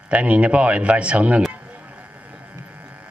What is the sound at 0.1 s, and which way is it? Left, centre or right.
A man's voice, right.